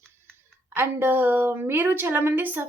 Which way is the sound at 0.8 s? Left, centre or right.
Right.